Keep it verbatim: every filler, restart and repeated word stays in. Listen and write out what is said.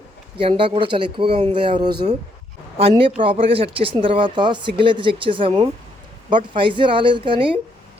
ఎండ కూడా చాలా ఎక్కువగా ఉంది ఆ రోజు. అన్నీ ప్రాపర్గా సెట్ చేసిన తర్వాత సిగ్నల్ అయితే చెక్ చేసాము. But five G రాలేదు కానీ.